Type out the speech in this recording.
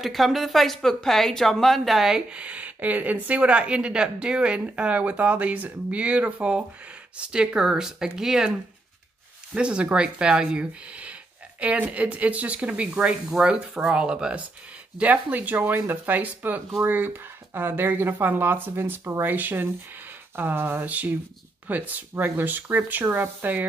To come to the Facebook page on Monday and see what I ended up doing with all these beautiful stickers. Again, this is a great value, and it's just going to be great growth for all of us. Definitely join the Facebook group. There you're going to find lots of inspiration. She puts regular scripture up there.